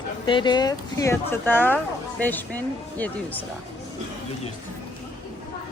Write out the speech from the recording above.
Deri fiyatı da 5700 lira.